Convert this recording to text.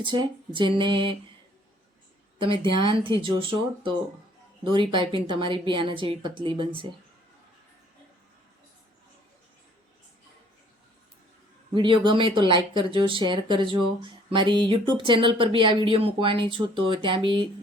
છે, જેને તમે ધ્યાનથી જોશો તો દોરી પાઇપિંગ તમારી બી આના જેવી પતલી બનશે. વિડીયો ગમે તો લાઈક કરજો, શેર કરજો. મારી યુટ્યુબ ચેનલ પર બી આ વિડીયો મૂકવાની છું, તો ત્યાં બી.